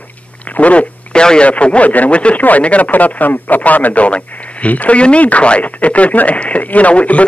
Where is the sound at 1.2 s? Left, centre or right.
Left.